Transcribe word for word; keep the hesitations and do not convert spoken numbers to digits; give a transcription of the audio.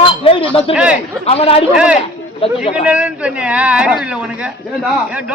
ஏய், நச்சுன்னு அவனை அடிக்க சிக்னல்னு சொன்னேன், அறிவு இல்லை உனக்கு. ஏண்டா? ஏன்?